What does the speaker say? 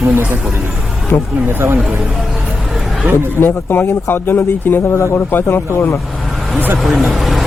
কোনো নেশা করি না, কোনো নেশা পান করি না। নেশা তোমার কিন্তু খাওয়ার জন্য দিয়েছি, নেশা ফেশা করে পয়সা নষ্ট করো না। নেশা করি না।